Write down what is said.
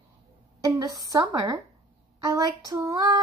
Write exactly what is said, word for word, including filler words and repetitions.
In the summer, I like to